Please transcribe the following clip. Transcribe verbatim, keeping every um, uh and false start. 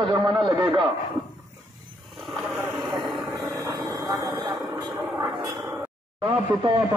जुर्माना लगेगा। टूटा हुआ।